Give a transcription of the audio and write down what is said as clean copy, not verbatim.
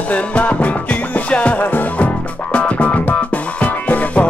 In my confusion, looking for.